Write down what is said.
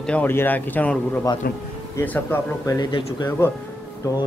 और ये रहा किचन और पूरा बाथरूम, ये सब तो आप लोग पहले ही देख चुके हो। तो।